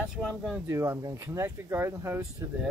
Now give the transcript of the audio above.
That's what I'm going to do. I'm going to connect the garden hose to this.